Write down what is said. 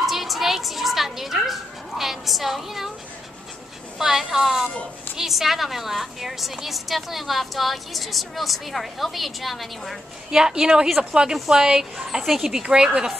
Do today because he just got neutered, and so, you know, but he sat on my lap here, so he's definitely a lap dog. He's just a real sweetheart. He'll be a gem anywhere. Yeah, you know, he's a plug and play. I think he'd be great with a